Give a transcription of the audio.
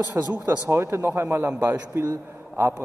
Versucht das heute noch einmal am Beispiel Abrahams.